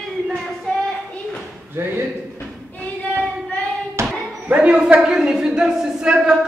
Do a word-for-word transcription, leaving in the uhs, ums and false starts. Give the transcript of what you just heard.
المساء. جيد. إلى البيت. من يفكرني في الدرس السابق؟